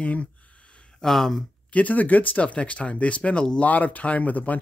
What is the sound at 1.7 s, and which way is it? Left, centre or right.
Speech, left.